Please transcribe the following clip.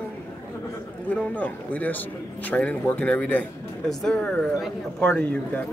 We don't know. We just training, working every day. Is there a part of you that